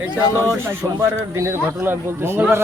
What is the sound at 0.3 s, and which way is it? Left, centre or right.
Speech, right.